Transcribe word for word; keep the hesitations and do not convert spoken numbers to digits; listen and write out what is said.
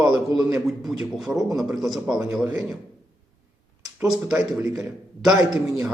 Коли-небудь будь-яку хворобу, наприклад, запалення легенів, то спитайте в лікаря. Дайте мені.